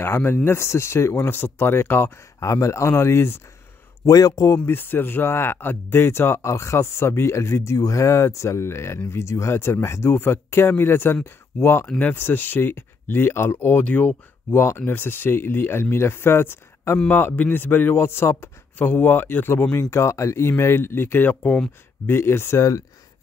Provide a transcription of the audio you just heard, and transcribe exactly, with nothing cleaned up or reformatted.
عمل نفس الشيء ونفس الطريقة، عمل analyse، ويقوم باسترجاع ال data الخاصة بالفيديوهات، يعني الفيديوهات المحذوفة كاملة، ونفس الشيء لل audio ونفس الشيء للملفات. أما بالنسبة للواتساب فهو يطلب منك الإيميل لكي يقوم بإرسال.